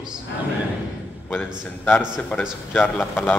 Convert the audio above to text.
Amén. Pueden sentarse para escuchar la palabra.